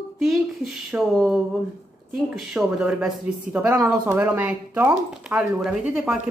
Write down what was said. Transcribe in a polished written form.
Think Show dovrebbe essere il sito, però non lo so, ve lo metto. Allora, vedete qua che